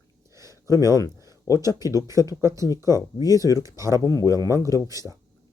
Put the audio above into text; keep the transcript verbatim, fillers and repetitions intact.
그러면 어차피 높이가 똑같으니까 위에서 이렇게 바라본 모양만 그려봅시다.